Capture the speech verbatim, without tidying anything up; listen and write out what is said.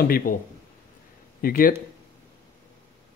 People, you get.